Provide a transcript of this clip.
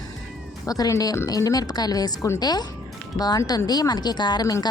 ఒక 2 ఎండుమిరపకాయలు వేసుకుంటే బాగుంటుంది, మనకి కారం ఇంకా.